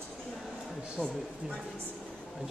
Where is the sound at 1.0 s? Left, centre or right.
Left.